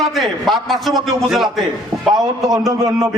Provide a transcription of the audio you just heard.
বা পার্শ্ববর্তী উপজেলাতে বা অন্য অন্য।